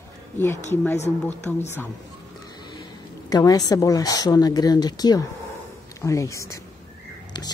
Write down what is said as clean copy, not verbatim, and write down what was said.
E aqui mais um botãozão. Então, essa bolachona grande aqui, ó. Olha isso.